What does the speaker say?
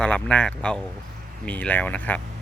ตลับนาคเรามีแล้วนะครับ